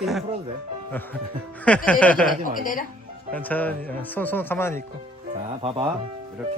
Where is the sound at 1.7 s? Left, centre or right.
Centre.